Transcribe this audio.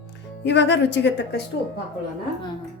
ಇವಾಗ ರುಚಿಗೆ ತಕ್ಕಷ್ಟು ಉಪ್ಪು ಹಾಕೊಳ್ಳೋಣ. ಹಾಂ.